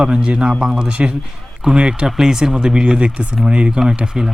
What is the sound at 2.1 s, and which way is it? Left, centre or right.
A man's voice, centre.